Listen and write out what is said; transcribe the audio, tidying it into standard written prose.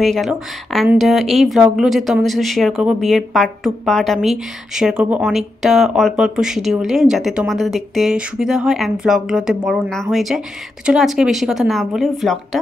হয়ে গেল। অ্যান্ড এই ভ্লগগুলো যে তোমাদের সাথে শেয়ার করবো, বিয়ের part two part আমি শেয়ার করবো অনেকটা অল্প অল্প শিডিউলে, যাতে তোমাদের দেখতে সুবিধা হয় অ্যান্ড ভ্লগগুলোতে বড় না হয়ে যায়। তো চলো আজকে বেশি কথা না বলে ভ্লগটা।